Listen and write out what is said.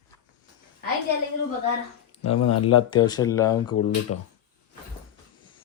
അതിന്റെ അല്ലെങ്കിൽ ഉപകാരം. ഇതാകുമ്പോൾ നല്ല അത്യാവശ്യം എല്ലാം കൊള്ളു കേട്ടോ.